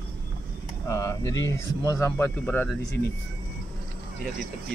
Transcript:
Jadi semua sampah itu berada di sini. Lihat di tepi.